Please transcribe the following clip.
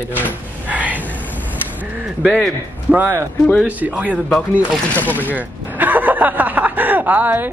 They doing? All right. Babe, Mariah, where is she? Oh yeah, the balcony opens up over here. Hi.